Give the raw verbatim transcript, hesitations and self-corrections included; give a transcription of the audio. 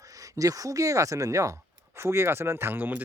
이제 후기에 가서는요. 후기에 가서는 당도 문제.